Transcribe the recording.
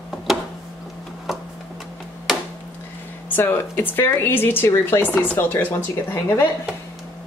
So it's very easy to replace these filters once you get the hang of it.